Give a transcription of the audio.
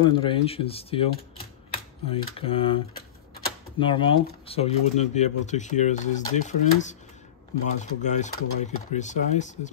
In range and still like normal, so you would not be able to hear this difference. But for guys who like it precise, let